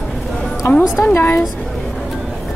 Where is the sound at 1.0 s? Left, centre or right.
Left.